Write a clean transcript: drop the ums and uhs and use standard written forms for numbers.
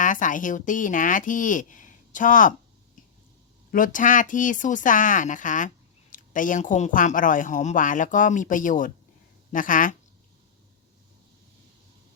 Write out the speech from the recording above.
สาย healthy นะที่ ชอบ รสชาติที่ซู่ซ่านะคะ แต่ยังคงความอร่อยหอมหวานแล้วก็มีประโยชน์ นะคะ